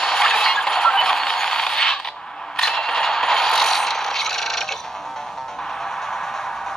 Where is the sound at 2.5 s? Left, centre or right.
Centre.